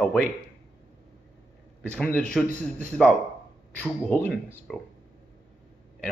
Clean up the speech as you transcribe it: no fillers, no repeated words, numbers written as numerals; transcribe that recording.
Away. It's coming to the truth. This is about true holiness, bro. And